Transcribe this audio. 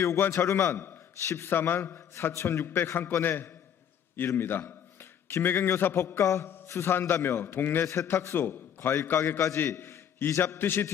요구한 자료만 14만 4,601건에 이릅니다. 김혜경 여사 법과 수사한다며 동네 세탁소, 과일가게까지 이잡듯이.